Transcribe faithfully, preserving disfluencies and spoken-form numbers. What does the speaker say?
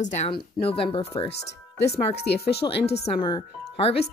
Down November first. This marks the official end to summer, harvest.